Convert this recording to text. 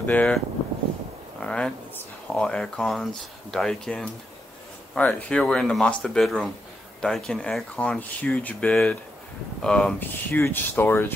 There. All right, it's all air cons, Daikin. All right, here we're in the master bedroom. Daikin aircon, huge bed, huge storage.